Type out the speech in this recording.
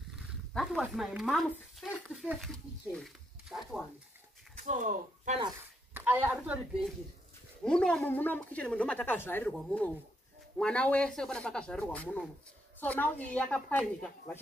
That was my mom's first kitchen, that one. So panapa aya aritori bhenji munomu kitchen ndo matakazvarirwa munomu. Mwana wese panapa akazvarirwa munomu. So now iyi yakapwanyika.